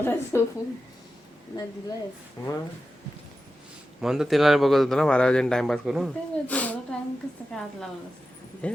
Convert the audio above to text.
नाही दिलायस. मग म्हणून तर तिला बघत होतो ना 12 वाजे टाइमपास करून. ते एवढा टाइम कसं काय हात लावलास? हे.